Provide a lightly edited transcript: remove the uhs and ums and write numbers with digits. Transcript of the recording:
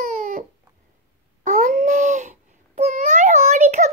Anne, bunlar harika.